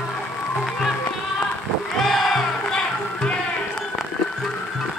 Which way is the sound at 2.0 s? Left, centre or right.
Centre.